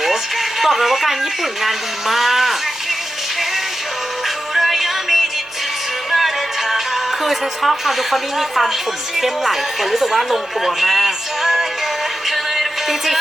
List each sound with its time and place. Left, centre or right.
0.6 s speech: centre
4.5 s music: centre
9.1 s speech: centre
12.3 s music: centre